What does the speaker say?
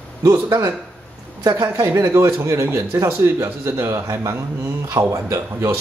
如果说当然，在看看影片的各位从业人员，这套视力表是真的还蛮好玩的，有。